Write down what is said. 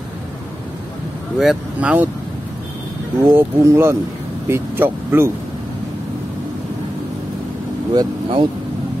Duet maut, duo bunglon, Peacock Blue. Duet maut.